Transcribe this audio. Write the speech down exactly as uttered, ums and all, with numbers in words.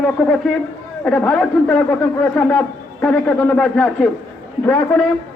লক্ষ্য করছি। এটা ভালো টিম তারা গঠন করেছে, আমরা তাদেরকে ধন্যবাদ জানাচ্ছি। দয়া করে।